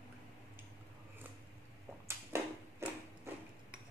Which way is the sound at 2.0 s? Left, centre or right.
Centre.